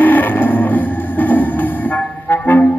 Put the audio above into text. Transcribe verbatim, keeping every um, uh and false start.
(no speech)